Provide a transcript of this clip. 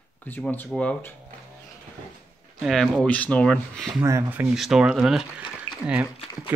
because he wants to go out. Oh, he's snoring. I think he's snoring at the minute. Give